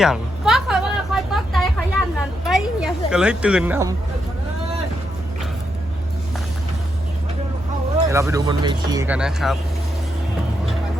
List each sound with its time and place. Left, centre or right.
0.0 s a sound: centre
3.1 s speech: centre
8.1 s speech: centre